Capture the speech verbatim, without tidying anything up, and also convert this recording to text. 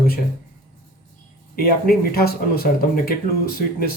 છે. એ આપની મીઠાશ અનુસાર તમને કેટલું સ્વીટનેસ.